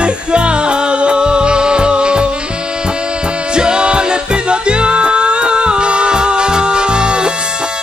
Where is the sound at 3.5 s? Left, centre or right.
Right.